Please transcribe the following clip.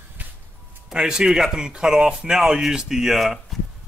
All right, you see we got them cut off. Now I'll use the